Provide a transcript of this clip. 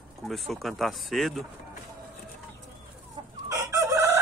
Começou a cantar cedo.